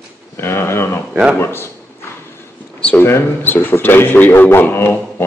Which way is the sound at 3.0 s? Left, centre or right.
Left.